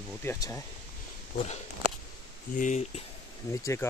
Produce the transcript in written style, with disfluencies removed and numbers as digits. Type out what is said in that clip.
बहुत ही अच्छा है। और ये नीचे का।